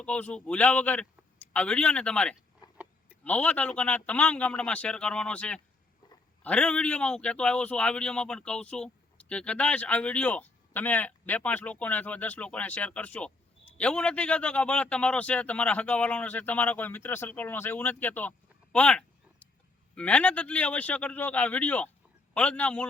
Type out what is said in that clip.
કહું છું, ભૂલ્યા વગર આ વિડીયોને તમારે મહુવા તાલુકાના તમામ ગામડામાં શેર કરવાનો છે. હરે વિડીયોમાં હું કહેતો આવ્યો છું, આ વિડીયોમાં પણ કહું છું કે કદાચ આ વિડીયો તમે 2-5 લોકોને અથવા 10 લોકોને શેર કરશો. એવું નથી કહેતો કે આ બળદ તમારો છે, તમારા હગાવાલાનો છે, તમારા કોઈ મિત્ર સર્કલનો છે, એવું નથી કહેતો, પણ મહેનત એટલી અવશ્ય કરજો કે આ વિડીયો બળદના મૂળ.